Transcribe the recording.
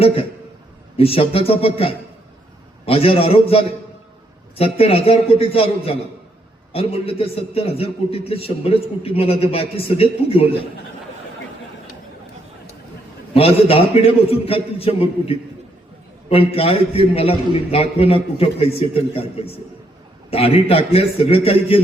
काय, मी शब्दाचा पक्का आहे. माझ्यावर आरोप झाले, 70,000 कोटीचा आरोप झाला. अरे म्हणलं, त्या 70,000 कोटीतले 100च कोटी मला दे, बाकी सगळे तू घेऊन जा. माझं 10 पिढ्या बसून खातील 100 कोटीत. पण काय ते मला कोणी दाखवना कुठं पैसे तर काय पैसे. दाढी टाकल्या, सगळं काही केलं.